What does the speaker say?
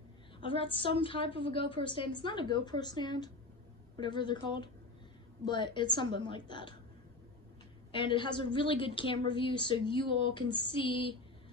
I've got some type of a GoPro stand. It's not a GoPro stand, whatever they're called, but it's something like that. And it has a really good camera view so you all can see.